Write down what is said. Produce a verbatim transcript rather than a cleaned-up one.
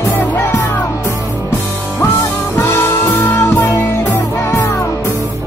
To hell. On a highway to hell.